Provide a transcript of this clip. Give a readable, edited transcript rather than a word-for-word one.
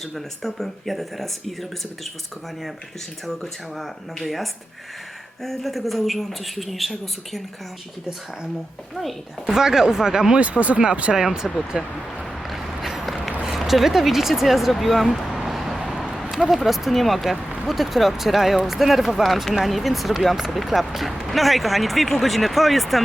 Zrobione stopy. Jadę teraz i zrobię sobie też woskowanie praktycznie całego ciała na wyjazd. Dlatego założyłam coś luźniejszego, sukienka, idę z H&M-u. No i idę. Uwaga, uwaga, mój sposób na obcierające buty. Czy wy to widzicie, co ja zrobiłam? No po prostu nie mogę. Buty, które obcierają, zdenerwowałam się na nie, więc zrobiłam sobie klapki. No hej kochani, 2,5 godziny po, jestem.